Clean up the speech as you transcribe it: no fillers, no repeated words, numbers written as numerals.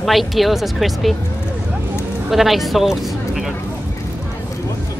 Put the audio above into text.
My gyoza's crispy with a nice sauce.